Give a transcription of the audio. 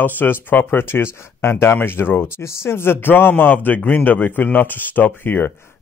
Houses, properties, and damage the roads. It seems the drama of the Grindavik will not stop here.